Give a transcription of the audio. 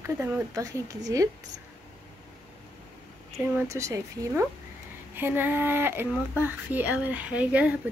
ده مطبخي الجديد زي ما انتوا شايفينه. هنا المطبخ فيه أول حاجة.